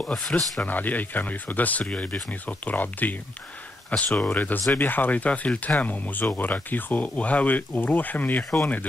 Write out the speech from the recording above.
أفرسلن علي أي كانوا يثو دسريو بفني ثوتر عبدين. السعور دزبي حاريتا في التامو مزوغ راكيخو وهاوي وروح منيحون.